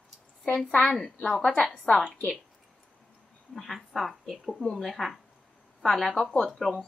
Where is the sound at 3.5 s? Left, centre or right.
Centre.